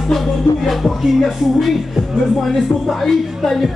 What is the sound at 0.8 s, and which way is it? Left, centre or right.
Music, centre.